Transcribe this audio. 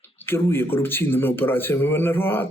керує корупційними операціями в Енергоатомі.